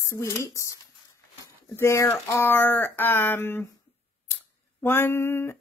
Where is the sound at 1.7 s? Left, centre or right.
Left.